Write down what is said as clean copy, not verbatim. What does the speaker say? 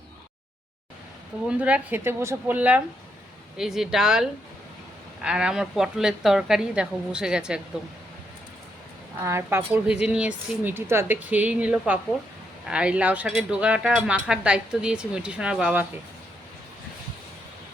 তো বন্ধুরা খেতে বসে পড়লাম। এই যে ডাল আর আমার পটলের তরকারি দেখো বসে গেছে একদম। আর পাঁপড় ভেজে নিয়ে এসেছি, মিঠি তো অর্ধেক খেয়েই নিল পাঁপড়। আর এই লাউ শাকের ডোগাটা মাখার দায়িত্ব দিয়েছি মিঠি সোনার বাবাকে।